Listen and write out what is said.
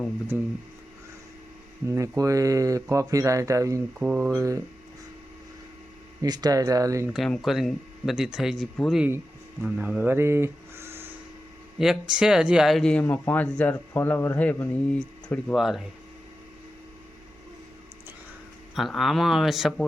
બધું ને કોઈ કોપીરાઇટ આવીને, કોઈ સ્ટાઇલ આવીને કે એમ કરીને બધી થઈ ગઈ પૂરી. અને હવે વળી એક છે હજી આઈડી, એમાં 5000 ફોલોવર છે, પણ એ થોડીક વાર છે. અને આમાં હવે સપોર્ટ.